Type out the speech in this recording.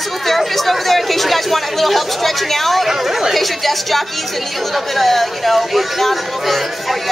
Physical therapist over there in case you guys want a little help stretching out. In case you're desk jockeys and need a little bit of, you know, working out a little bit before you